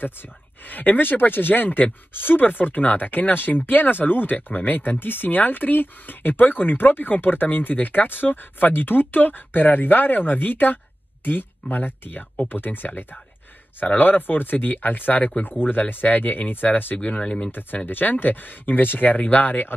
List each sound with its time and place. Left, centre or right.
0.0 s speech: left
17.2 s speech: left
17.5 s speech: left